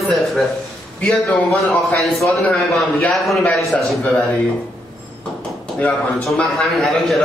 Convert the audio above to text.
صفره. بیاد به عنوان آخرین سوال این همه با هم دیگه حل کنیم، بعدش تشریف ببرید. نگاه کنید، چون من همین الان.